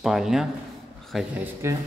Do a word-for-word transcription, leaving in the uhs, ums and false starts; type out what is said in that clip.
Спальня хозяйская.